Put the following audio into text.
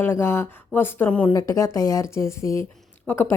వస్త్రం ఉన్నట్టుగా తయారు చేసి ఒక.